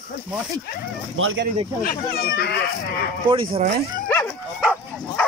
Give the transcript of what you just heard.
बाल क्या नहीं देखा? घोड़ी सर है।